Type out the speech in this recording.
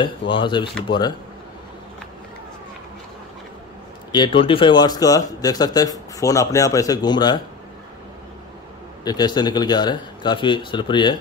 वहाँ से भी स्लिप हो रहा है। ये 25 वाट्स का देख सकते हैं, फ़ोन अपने आप ऐसे घूम रहा है, ये कैसे निकल के आ रहा है, काफ़ी स्लिपरी है।